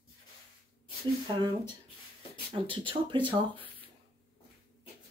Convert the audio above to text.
£3. And to top it off,